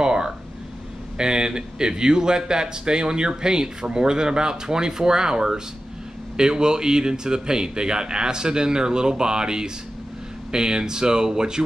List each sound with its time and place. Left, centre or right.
0.0 s air conditioning: centre
1.1 s a man's voice: centre